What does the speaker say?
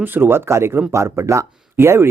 सुरुवात कार्यक्रम पार पडला. यावेळी.